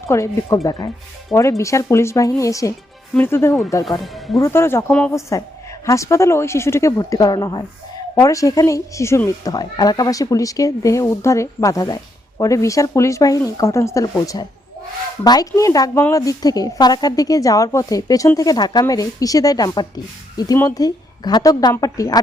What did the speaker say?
করে বিক্ষোভ দেখায়। পরে বিশাল পুলিশ বাহিনী এসে মৃতদেহ উদ্ধার করে। গুরুতর জখম অবস্থায় হাসপাতালে ওই শিশুটিকে ভর্তি করানো হয়। পরে সেখানেই শিশুর মৃত্যু হয়। এলাকাবাসী পুলিশকে দেহে উদ্ধারে বাধা দেয়। পরে বিশাল পুলিশ বাহিনী ঘটনাস্থলে পৌঁছায়। বাইক নিয়ে ডাকবাংলার দিক থেকে ফারাক্কার দিকে যাওয়ার পথে পেছন থেকে ধাক্কা মেরে পিষে দেয় ডাম্পারটি। ইতিমধ্যেই ঘাতক ডাম্পারটি।